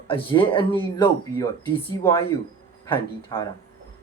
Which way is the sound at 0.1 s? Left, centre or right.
Centre.